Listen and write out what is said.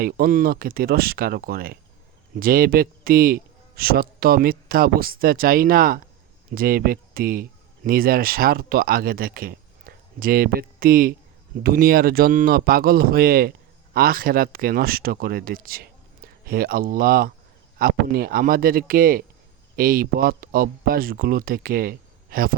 অন্যকে তিরস্কার করে, যে ব্যক্তি সত্য মিথ্যা বুঝতে চায় না, যে ব্যক্তি নিজের স্বার্থ আগে দেখে, যে ব্যক্তি দুনিয়ার জন্য পাগল হয়ে আখেরাতকে নষ্ট করে দিচ্ছে। হে আল্লাহ, আপনি আমাদেরকে এই বদ অভ্যাসগুলো থেকে হেফাজত।